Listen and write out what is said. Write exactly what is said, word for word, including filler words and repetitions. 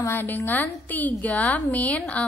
Sama dengan tiga min.